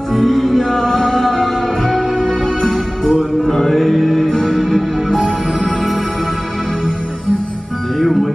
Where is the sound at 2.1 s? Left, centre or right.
Left.